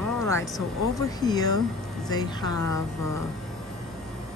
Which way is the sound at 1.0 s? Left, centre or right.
Centre.